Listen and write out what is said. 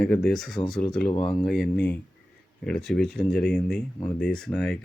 అనేక దేశ సంస్కృతిలో భాగంగా ఇవన్నీ ఇక్కడ చూపించడం జరిగింది. మన దేశ నాయకులు.